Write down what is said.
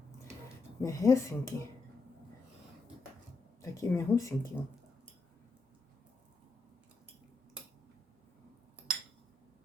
М'ягесенькі. Такі м'ягусенькі.